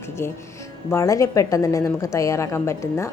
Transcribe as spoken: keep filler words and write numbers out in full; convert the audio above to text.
വളരെ പെട്ടെന്ന് തന്നെ നമുക്ക് തയ്യാറാക്കാൻ പറ്റുന്ന.